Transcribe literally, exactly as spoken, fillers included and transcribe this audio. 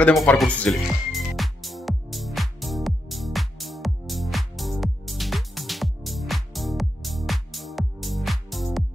Vedem pe parcursul zilei.